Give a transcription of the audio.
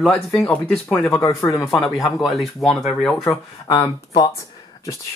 Like to think I'll be disappointed if I go through them and find out we haven't got at least one of every Ultra, but just to